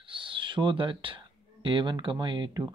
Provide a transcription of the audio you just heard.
Show that a1 comma a2